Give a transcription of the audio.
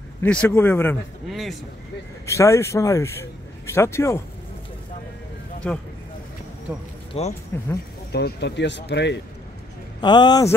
Nisi gubio vreme. Nisam. Šta je išlo najviše? Šta ti je ovo? To. To? To ti je sprej. A, za